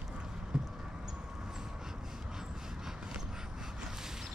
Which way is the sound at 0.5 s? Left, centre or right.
Centre.